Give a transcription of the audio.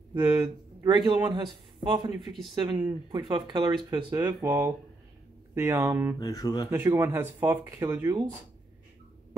The regular one has 557.5 calories per serve, while the no sugar one has 5 kilojoules.